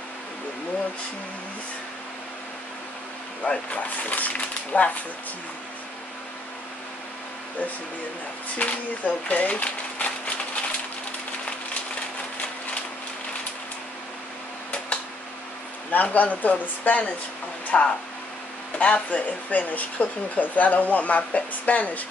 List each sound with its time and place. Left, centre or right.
3.7 s speech: left
8.5 s speech: left
15.9 s speech: left